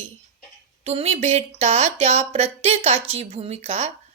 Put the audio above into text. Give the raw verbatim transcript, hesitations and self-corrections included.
तुम्ही भेटता त्या प्रत्येकाची भूमिका.